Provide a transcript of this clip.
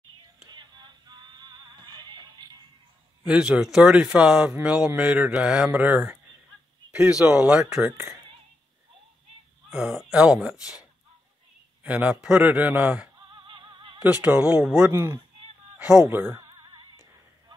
These are 35 millimeter diameter piezoelectric elements, and I put it in just a little wooden holder.